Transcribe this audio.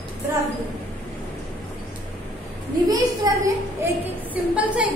द्रव्य। निवेश द्रव्य एक सिंपल सा।